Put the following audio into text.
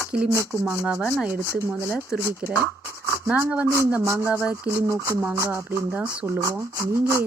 கிளிமூக்கு மாங்காவை நான் எடுத்து முதல்ல துருவிக்கிறேன். நாங்கள் வந்து இந்த மாங்காவை கிளிமூக்கு மாங்காய் அப்படின்னு தான் சொல்லுவோம். நீங்கள்